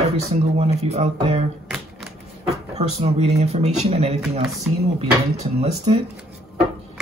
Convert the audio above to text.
Every single one of you out there. Personal reading information and anything else seen will be linked and listed.